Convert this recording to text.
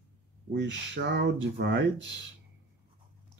We shall divide.